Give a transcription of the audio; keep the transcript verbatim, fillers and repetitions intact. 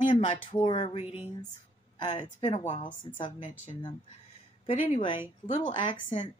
In my Torah readings. Uh, it's been a while since I've mentioned them. But anyway, little accent.